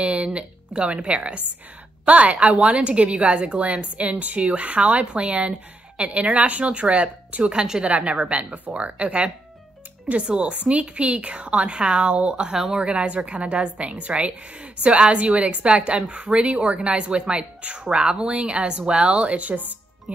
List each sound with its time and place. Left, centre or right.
0.0 s a woman's voice: right
7.9 s a woman's voice: right
12.5 s speech: centre
12.8 s a woman's voice: right